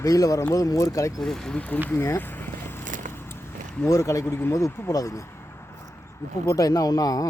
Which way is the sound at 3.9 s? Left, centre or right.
Left.